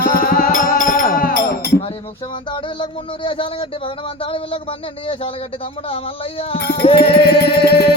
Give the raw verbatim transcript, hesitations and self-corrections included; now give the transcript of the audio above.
మరి ముఖ్యమంతా అడవిలకు మున్నూరు వేషాలు కట్టి, భగవంత అడవిలకు పన్నెండు వేషాలు కట్టి తమ్ముడా మల్లయ్య.